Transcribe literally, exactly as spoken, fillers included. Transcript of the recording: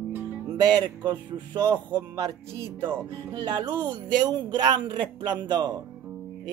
Ver con sus ojos marchitos la luz de un gran resplandor.